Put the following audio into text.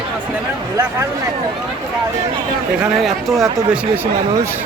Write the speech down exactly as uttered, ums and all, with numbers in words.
এখানে এত এত বেশি বেশি মানুষ।